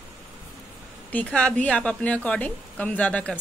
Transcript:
तीखा भी आप अपने अकॉर्डिंग कम ज़्यादा कर।